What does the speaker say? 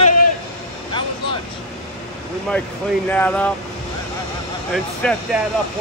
That was lunch. We might clean that up and set that up.